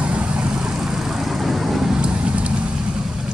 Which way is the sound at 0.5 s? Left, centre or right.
Right.